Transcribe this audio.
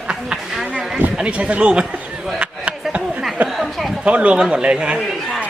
อันนี้อ่านั่นนะ อันนี้ใช้สักลูกไหม ใช่สักลูกนะต้องใช่สัก เพราะมันรวมกันหมดเลยใช่ไหม ใช่